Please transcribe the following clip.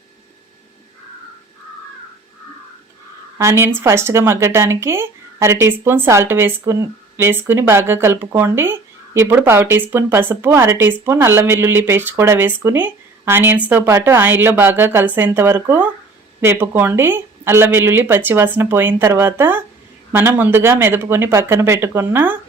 Onions ఫాస్ట్గా మగ్గటానికి అర tea spoon salt వేసుకుని బాగా కలుపుకోండి. ఇప్పుడు పావు టీ స్పూన్ పసుపు, అర టీ స్పూన్ అల్లం వెల్లుల్లి పేస్ట్ కూడా వేసుకుని ఆనియన్స్తో పాటు ఆయిల్లో బాగా కలిసేంత వరకు వేపుకోండి. అల్లం వెల్లుల్లి పచ్చివాసన పోయిన తర్వాత మనం ముందుగా మెదుపుకొని పక్కన పెట్టుకున్న